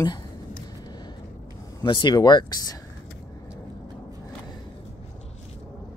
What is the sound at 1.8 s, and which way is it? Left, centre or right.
Speech, centre.